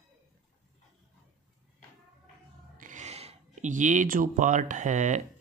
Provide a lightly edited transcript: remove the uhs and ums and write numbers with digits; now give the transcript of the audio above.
ये जो पार्ट है।